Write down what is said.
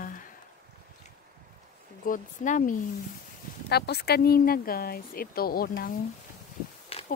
Goods namin. Tapos kanina guys, ito unang